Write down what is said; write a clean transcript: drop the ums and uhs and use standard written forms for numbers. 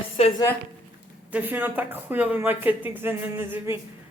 Szczerze, ten film ma tak chujowy marketing, że nie.